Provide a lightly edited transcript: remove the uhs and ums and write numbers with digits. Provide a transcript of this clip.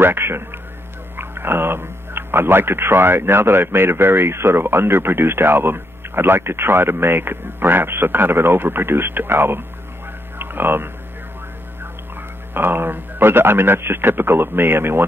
Direction. I'd like to try, now that I've made a very sort of underproduced album, I'd like to try to make perhaps a kind of an overproduced album. But I mean, that's just typical of me. I mean, once